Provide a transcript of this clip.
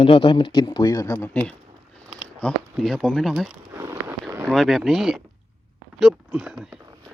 ต้องให้มันกินปุ๋ยก่อนครับแบบนี้ เอาดีครับผมพี่น้องเฮ้ย รอยแบบนี้ จึ๊บ